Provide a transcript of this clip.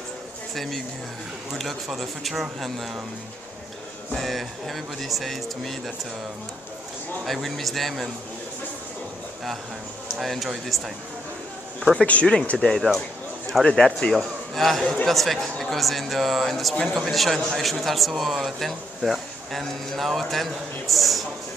Say me good luck for the future, and everybody says to me that I will miss them, and yeah, I enjoy this time. Perfect shooting today, though. How did that feel? Yeah, it's perfect because in the sprint competition I shoot also 10. And now 10. It's